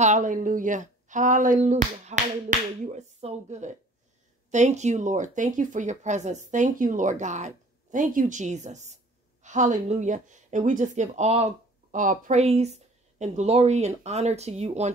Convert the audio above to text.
Hallelujah. Hallelujah. Hallelujah. You are so good. Thank you, Lord. Thank you for your presence. Thank you, Lord God. Thank you, Jesus. Hallelujah. And we just give all praise and glory and honor to you on